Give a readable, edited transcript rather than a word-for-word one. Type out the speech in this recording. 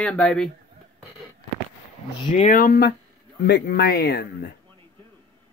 Baby. Jim McMahon.